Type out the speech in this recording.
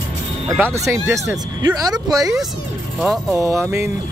About the same distance. You're out of place? Uh-oh, I mean,